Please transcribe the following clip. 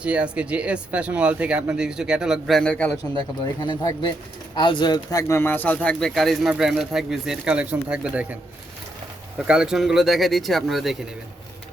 আজকে JS fashion ওয়াল থেকে আপনাদের কিছু ক্যাটালগ ব্র্যান্ডের কালেকশন দেখাবো। এখানে থাকবে আলজোয়েব থাকবে, মাশাল থাকবে, কারিজমা ব্র্যান্ডের থাকবে, জেড কালেকশন থাকবে। দেখেন তো কালেকশনগুলো দেখা দিচ্ছি, আপনারা দেখে নেবেন।